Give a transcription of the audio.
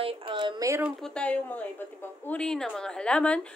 Mayroon po tayong mga iba't ibang uri ng mga halaman.